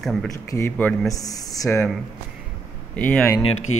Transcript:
Computer keyboard mess. Iyi ainur.